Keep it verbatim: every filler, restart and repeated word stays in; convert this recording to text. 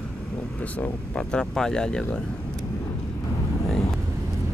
O pessoal pra atrapalhar ali agora. Aí.